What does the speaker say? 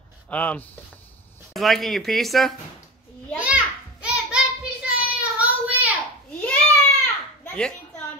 Liking your pizza? Yep. Yeah! The best pizza in the whole world! Yeah! Best pizza.